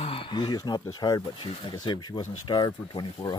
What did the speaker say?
Usually it's not this hard, but she, like I say, she wasn't starved for 24